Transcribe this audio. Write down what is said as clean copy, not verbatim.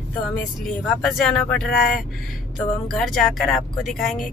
तो हमें इसलिए वापस जाना पड़ रहा है। तो हम घर जाकर आपको दिखाएंगे।